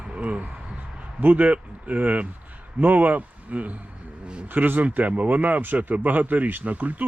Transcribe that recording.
Буде нова хризантема. Вона взагалі багаторічна культура.